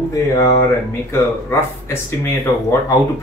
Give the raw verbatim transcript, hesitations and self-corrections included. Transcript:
They are and make a rough estimate of what how to.